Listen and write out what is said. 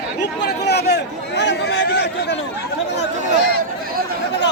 হুপ করে চলে যাবে। আরে তুমি এদিকে আসছো কেন? চলে যাও, চলে যাও।